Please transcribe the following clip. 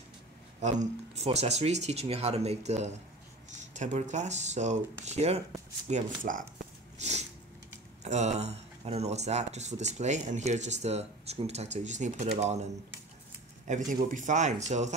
For accessories, teaching you how to make the tempered glass. So here we have a flap. I don't know what's that, just for display. And here's just the screen protector. You just need to put it on and everything will be fine. So.